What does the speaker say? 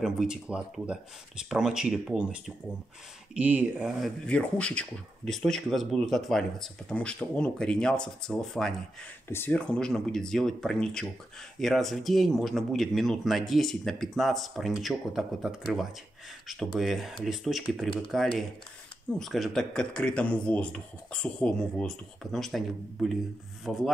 Прям вытекло оттуда. То есть промочили полностью ком. И верхушечку, листочки у вас будут отваливаться, потому что он укоренялся в целлофане. То есть сверху нужно будет сделать парничок. И раз в день можно будет минут на 10, на 15 парничок вот так вот открывать, чтобы листочки привыкали, ну, скажем так, к открытому воздуху, к сухому воздуху, потому что они были во